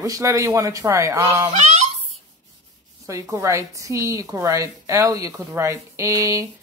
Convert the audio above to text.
Which letter you want to try? So you could write T, you could write L, you could write A.